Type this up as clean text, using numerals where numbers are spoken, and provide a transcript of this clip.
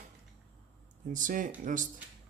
You can see, just